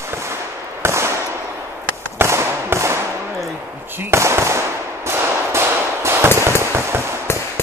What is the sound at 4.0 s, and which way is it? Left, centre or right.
Speech, right.